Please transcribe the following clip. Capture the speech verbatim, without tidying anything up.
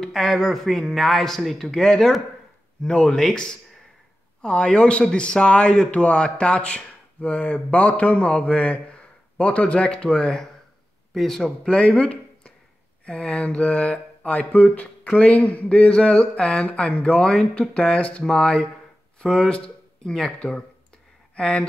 Everything nicely together, no leaks. I also decided to attach the bottom of the bottle jack to a piece of plywood, and uh, I put clean diesel, and I'm going to test my first injector. And